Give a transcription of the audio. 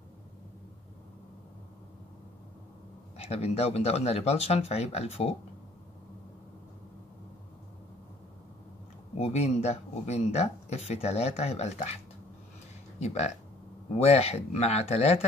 إحنا بين ده وبين ده قلنا repulsion، فهيبقى لفوق، وبين ده وبين ده F 3 هيبقى لتحت. يبقى 1 مع 3.